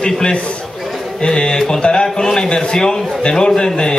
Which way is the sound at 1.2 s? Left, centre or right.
Left.